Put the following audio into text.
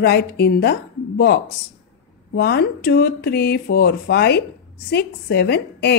Write in the box. 1, 2, 3, 4, 5, 6, 7, 8.